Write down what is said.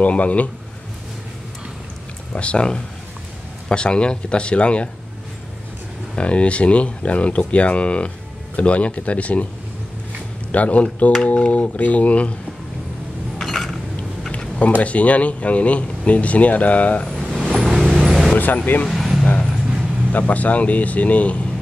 Gelombang ini. Pasangnya kita silang ya. Nah, ini di sini, dan untuk yang keduanya kita di sini. Dan untuk ring kompresinya nih, yang ini di sini ada tulisan PIM. Nah, kita pasang di sini.